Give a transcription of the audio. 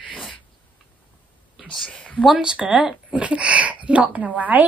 One skirt, not gonna lie.